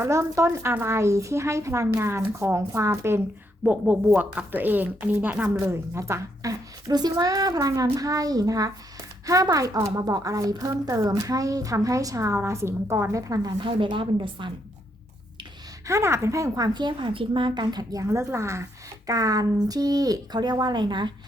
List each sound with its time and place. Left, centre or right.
0.0 s a woman's voice: right
3.6 s a woman's voice: right
5.6 s speech: right
6.9 s a child's voice: right
13.1 s a child's voice: right
13.6 s a woman's voice: right
15.9 s a woman's voice: right
16.6 s speech: right
18.0 s a woman's voice: right
19.0 s speech: right